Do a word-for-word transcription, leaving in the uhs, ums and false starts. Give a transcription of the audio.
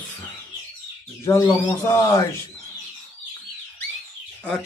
Giallo mosaici.